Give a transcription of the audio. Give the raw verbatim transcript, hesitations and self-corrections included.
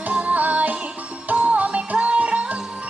ก็ไม่เคยรัก